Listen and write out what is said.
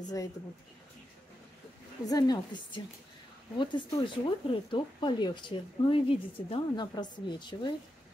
За это вот замятости. Вот из той же оперы топ полегче. Ну и видите, да, она просвечивает.